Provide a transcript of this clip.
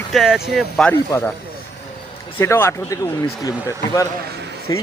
আছে বারিপাদা, সেটাও 18 থেকে 19 কিলোমিটার। এবার সেই